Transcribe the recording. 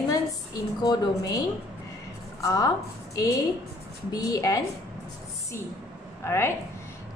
Elements in codomain are A, B and C. Alright.